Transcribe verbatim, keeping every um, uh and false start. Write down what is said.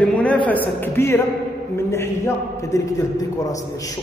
المنافسة كبيرة من ناحية كذلك ديال ال décoration ديال.